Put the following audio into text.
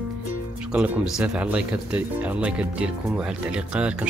شكرا لكم بزاف على اللايكات ديالكم وعلى التعليقات.